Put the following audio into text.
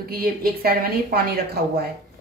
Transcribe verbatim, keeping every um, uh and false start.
क्योंकि ये एक साइड मैंने ये पानी रखा हुआ है।